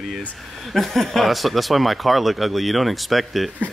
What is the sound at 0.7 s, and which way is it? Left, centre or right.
Speech, centre.